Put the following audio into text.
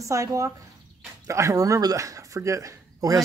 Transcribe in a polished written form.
Sidewalk. I remember that. I forget. Oh, he has.